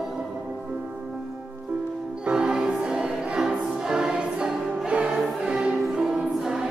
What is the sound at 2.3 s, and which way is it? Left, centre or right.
Music, centre.